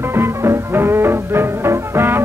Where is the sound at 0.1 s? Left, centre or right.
Right.